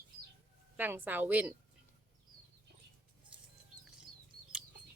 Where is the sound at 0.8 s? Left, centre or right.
Centre.